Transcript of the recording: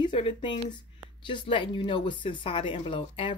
These are the things, just letting you know what's inside the envelope.